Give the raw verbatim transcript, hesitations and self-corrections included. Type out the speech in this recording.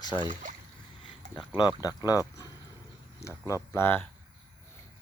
ใส่ ดักรอบดักรอบ ดักรอบปลา